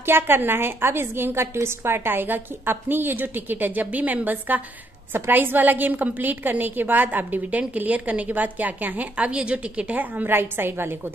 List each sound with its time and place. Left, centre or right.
0.0 s a woman's voice: right